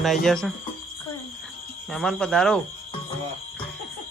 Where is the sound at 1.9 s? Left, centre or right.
Centre.